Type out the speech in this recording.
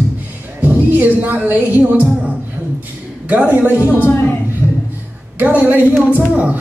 He is not late, he on time. God ain't late, he on time. God ain't late, he on time.